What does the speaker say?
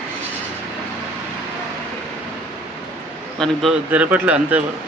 దానికి తెరపట్లే అంతే.